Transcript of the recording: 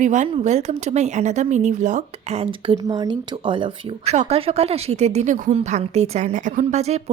Everyone, welcome to my another mini vlog and good morning to all of you. সকাল সকাল না শীতের দিনে ঘুম ভাঙতেই চায় না। এখন বাজে।